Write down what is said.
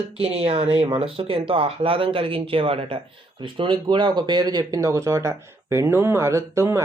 కినియానై మనస్సుకు ఎంతో ఆహ్లాదం కలిగించేవాడట. కృష్ణునికి కూడా ఒక పేరు చెప్పింది ఒక చోట, పెణ్ణుం అరుత్తుం.